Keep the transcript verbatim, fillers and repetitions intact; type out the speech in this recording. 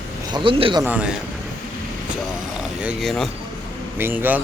화근내가 나네. 자, 여기는 민간.